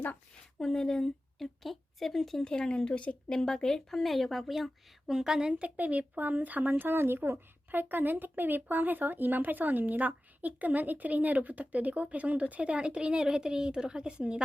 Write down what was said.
오늘은 이렇게 세븐틴 대량 랜도식 램박을 판매하려고 하고요. 원가는 택배비 포함 41,000원이고 팔가는 택배비 포함해서 28,000원입니다. 입금은 이틀 이내로 부탁드리고 배송도 최대한 이틀 이내로 해드리도록 하겠습니다.